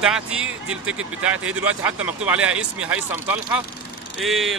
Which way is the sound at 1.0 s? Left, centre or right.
Right.